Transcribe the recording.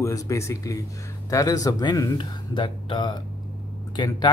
Is basically there is a wind that can